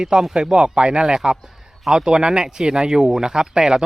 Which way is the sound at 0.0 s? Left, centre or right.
Right.